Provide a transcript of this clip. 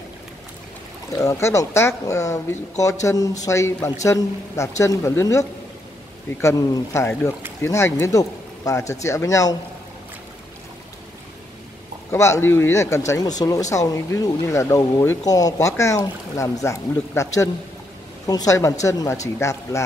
Các động tác ví dụ co chân, xoay bàn chân, đạp chân và lướt nước thì cần phải được tiến hành liên tục và chặt chẽ với nhau. Các bạn lưu ý là cần tránh một số lỗi sau, ví dụ như là đầu gối co quá cao làm giảm lực đạp chân, không xoay bàn chân mà chỉ đạp là.